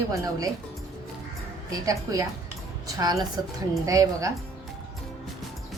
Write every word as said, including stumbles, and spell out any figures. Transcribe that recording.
बनवले ते टाकूया. छान असं थंड आहे बघा.